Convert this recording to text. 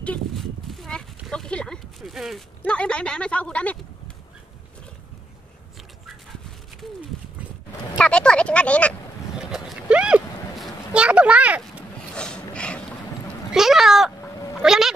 Nó em lại mà sao hụt đám. Chào bé tuổi bé chúng ta đấy nè. Nghe có đủ lo. Nè nó.